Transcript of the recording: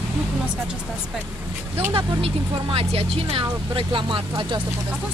Nu cunosc acest aspect. De unde a pornit informația? Cine a reclamat această poveste? A fost